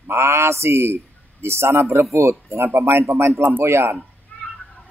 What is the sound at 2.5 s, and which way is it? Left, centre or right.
Speech, right.